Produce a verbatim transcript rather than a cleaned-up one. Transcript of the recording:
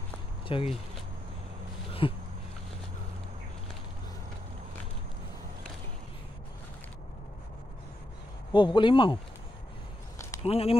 Cari. Oh, pokok limau. Banyak limau.